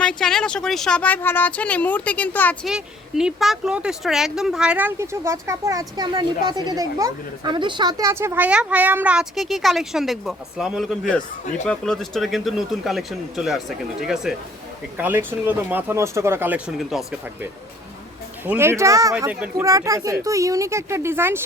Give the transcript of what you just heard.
My channel. আশা করি সবাই ভালো আছেন। এই মুহূর্তে কিন্তু আছি নিপা ক্লথ স্টোরে। একদম ভাইরাল কিছু গজ কাপড় আজকে আমরা নিপা থেকে দেখব। আমাদের সাথে আছে ভাইয়া। ভাইয়া, আমরা আজকে কি কালেকশন দেখব? আসসালামু আলাইকুম ভিউয়ার্স, নিপা ক্লথ স্টোরে কিন্তু নতুন কালেকশন চলে আসছে কিন্তু, ঠিক আছে? এই কালেকশনগুলো তো মাথা নষ্ট করা কালেকশন কিন্তু আজকে থাকবে। ফুল এটা ভিডিওটা সবাই দেখবেন কিন্তু, ঠিক আছে? পুরাটা কিন্তু ইউনিক একটা ডিজাইন।